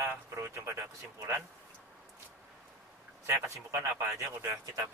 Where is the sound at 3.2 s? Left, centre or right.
Right.